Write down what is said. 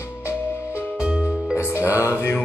As love you.